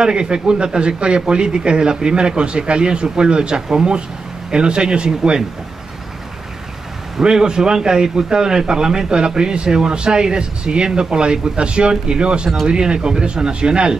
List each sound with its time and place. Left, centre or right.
0.0 s a man's voice: right
7.2 s a man's voice: right